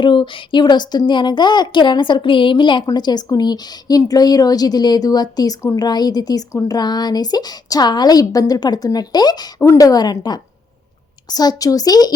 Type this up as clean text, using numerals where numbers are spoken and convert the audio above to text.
ఈవిడ వస్తుంది అనగా కిరాణా సరుకులు ఏమీ లేకుండా చేసుకుని, ఇంట్లో ఈరోజు ఇది లేదు, అది తీసుకునిరా, ఇది తీసుకునిరా అనేసి చాలా ఇబ్బందులు పడుతున్నట్టే ఉండేవారంట. సో అది చూసి.